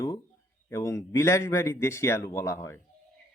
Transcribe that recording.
এবং বিলাসবাড়ি দেশি আলু বলা হয়।